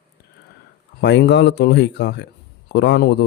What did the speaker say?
ஐங்கால தொழுகைக்காக குர்ஆன்.